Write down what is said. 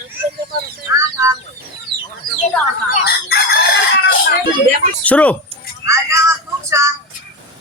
শুরু।